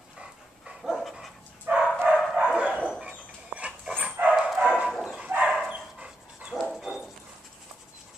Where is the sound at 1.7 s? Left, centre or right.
Right.